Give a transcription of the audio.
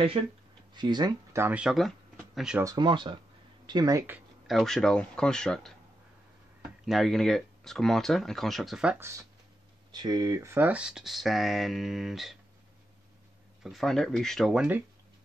Fusing Damage Juggler and Shaddoll Squamata to make El Shaddoll Construct. Now you're going to get Squamata and Construct's effects to first send, if I can find it, Shaddoll Wendy.